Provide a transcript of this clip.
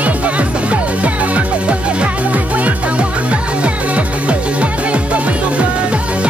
Now, sunshine, don't you hide away. I want sunshine each and every day.